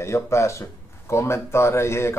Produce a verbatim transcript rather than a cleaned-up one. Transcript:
Ei ole päässyt kommentaareihin eikä.